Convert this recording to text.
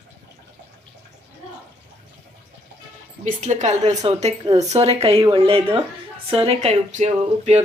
ಬಿಸಿಲು ಕಾಲದಲ್ಲಿ ಸೋರೆಕಾಯಿ ಒಳ್ಳೆಯದು. ಸೋರೆಕಾಯಿ ಉಪಯೋಗ.